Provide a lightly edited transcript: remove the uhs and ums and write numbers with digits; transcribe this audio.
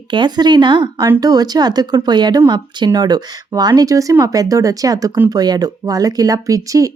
కేసరీనా అంటూ వచ్చి అతుక్కుని పోయాడు మా చిన్నోడు. వాణ్ణి చూసి మా పెద్దోడు వచ్చి అతుక్కుని పోయాడు. వాళ్ళకి ఇలా పిచ్చి.